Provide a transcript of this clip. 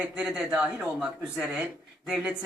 De dahil olmak üzere devlet.